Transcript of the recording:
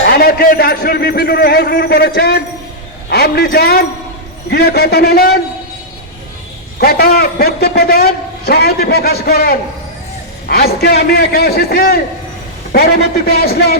আমাকে ডাকসুর বিপিনুর হক নূর বলেছেন, আপনি যান, গিয়ে কথা বলেন, কথা বক্তব্য দেন, সংহতি প্রকাশ করেন। আজকে আমি একা এসেছি, পরবর্তীতে আসলে।